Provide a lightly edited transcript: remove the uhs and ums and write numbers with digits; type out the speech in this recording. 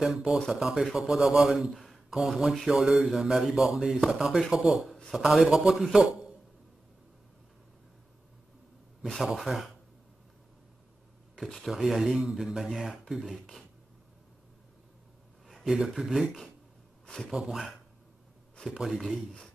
T'aime pas, ça t'empêchera pas d'avoir une conjointe chialeuse, un mari borné, ça t'empêchera pas, ça t'enlèvera pas tout ça. Mais ça va faire que tu te réalignes d'une manière publique. Et le public, c'est pas moi, c'est pas l'Église.